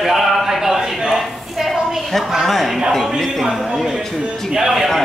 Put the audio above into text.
不要让它太靠近哦。彼芳仔会用定，你定来，你个手正。